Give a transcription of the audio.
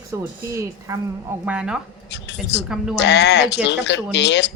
สูตรที่ทำออกมาเนาะเป็นสูตรคำนวณ จ้า ได้7กับ 0 กับ 0 7